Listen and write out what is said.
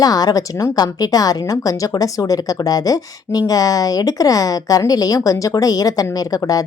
ஆற வச்சிடணும். கம்ப்ளீட்டாக ஆறிடணும். கொஞ்சம் கூட சூடு இருக்கக்கூடாது. நீங்கள் எடுக்கிற கரண்டிலையும் கொஞ்சம் கூட ஈரத்தன்மை இருக்கக்கூடாது.